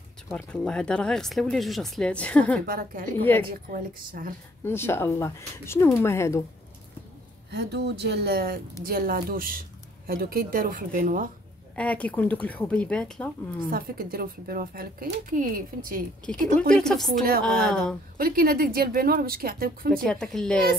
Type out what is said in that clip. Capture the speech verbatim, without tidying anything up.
تبارك الله، هذا راه غير غسله ولا جوج غسلات. صافي، بارك عليك. ياك. وغادي يقوى لك الشعر. ان شاء الله. شنو هما هادو؟ هادو ديال ديال la douche، هادو كيداروا في ال baignoire. آه، كيكون دوك الحبيبات، لا؟ مم. صافي، كديرهم في ال baignoire بحال هكا، كي فهمتي. كي كيطلقوا لك ال couleur. آه. ولكن هذاك ديال ال baignoire باش كيعطيوك، فهمتي، كيعطيك.